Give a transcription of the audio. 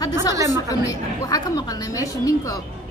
Hadda saan u soconay, waxaa ka maqalnay meesha ninka.